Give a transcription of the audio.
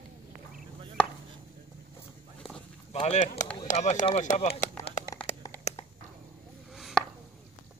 बाले शाबाश शाबाश शाबाश।